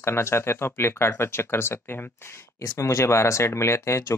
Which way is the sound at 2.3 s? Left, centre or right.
Left.